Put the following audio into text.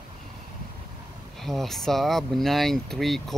Saab 9-3.